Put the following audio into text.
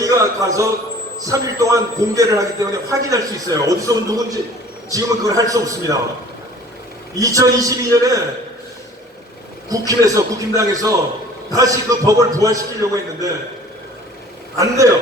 저희가 가서 3일 동안 공개를 하기 때문에 확인할 수 있어요. 어디서 온 누군지. 지금은 그걸 할 수 없습니다. 2022년에 국힘당에서 다시 그 법을 부활시키려고 했는데 안 돼요.